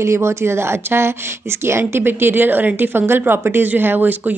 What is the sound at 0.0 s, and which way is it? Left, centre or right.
A woman's voice, right.